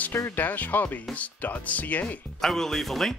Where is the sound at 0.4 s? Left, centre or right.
Left.